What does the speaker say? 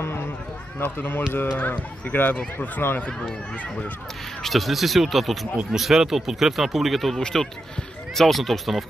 Нафта да може да играе в професионалния футбол в близко бъдеще. Щастлив си от атмосферата, от подкрепата на публиката, въобще от цялостната обстановка?